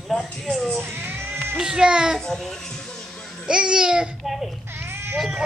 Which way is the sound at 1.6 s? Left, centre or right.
Centre.